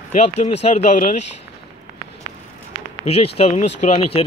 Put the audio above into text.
Yaptığımız her davranış yüce kitabımız Kur'an-ı Kerim.